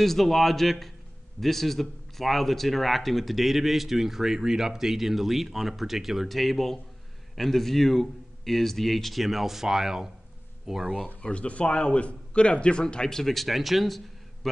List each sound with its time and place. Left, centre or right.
0.0 s speech: centre
11.2 s speech: left; by 14.5 s centre